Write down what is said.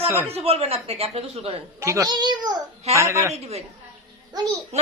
বাবা কিছু বলবেন আপনাকে, আপনি গোসল করেন। কি কর? হ্যাঁ, পানি দিবেন।